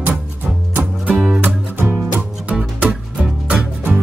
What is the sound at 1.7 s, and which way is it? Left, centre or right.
Music, right.